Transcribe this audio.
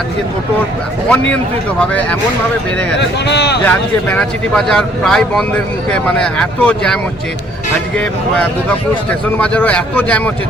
আজকে টোটোর অনিয়ন্ত্রিতভাবে এমনভাবে বেড়ে গেছে যে আজকে বেনাচিতি বাজার প্রায় বন্ধের মুখে, মানে এত জ্যাম হচ্ছে। আজকে দুর্গাপুর স্টেশন বাজারও এত জ্যাম হচ্ছে।